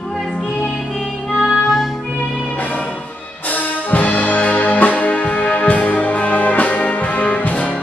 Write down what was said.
Was giving a.